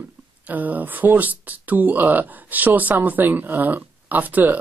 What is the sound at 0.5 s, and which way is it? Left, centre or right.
Speech, right.